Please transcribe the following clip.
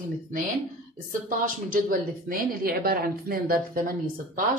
2، ال 16 من جدول الاثنين اللي هي عبارة عن 2 ضرب 8 16.